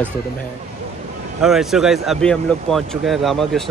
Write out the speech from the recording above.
Alright, so guys अभी हम लोग पहुंच चुके हैं रामाकृष्ण।